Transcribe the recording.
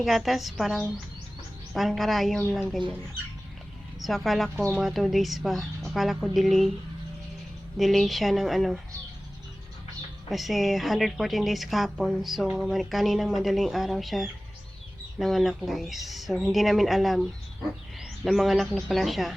Gatas, parang karayom lang ganyan. So, akala ko mga 2 days pa. Akala ko delay. Delay siya ng ano. Kasi 114 days kahapon. So, kaninang madaling araw siya nanganak, guys. So, hindi namin alam na manganak na pala siya.